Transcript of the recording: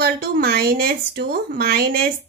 To -2 minus.